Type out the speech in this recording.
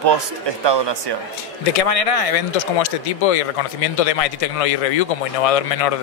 Post-Estado-Nación. ¿De qué manera eventos como este tipo y reconocimiento de MIT Technology Review como innovador menor